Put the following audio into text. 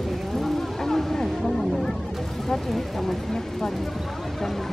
Ani.